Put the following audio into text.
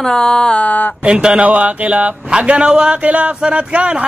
Intana waa khilaaf, xaggana waa khilaaf sanadkan.